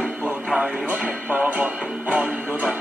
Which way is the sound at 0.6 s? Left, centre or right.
Right.